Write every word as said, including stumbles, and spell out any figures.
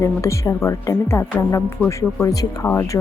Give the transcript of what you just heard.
মতো শেয়ার করার টাইমে। তারপরে আমরা বসেও পড়েছি খাওয়ার জন্য।